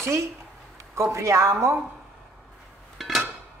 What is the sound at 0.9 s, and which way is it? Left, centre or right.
Speech, right.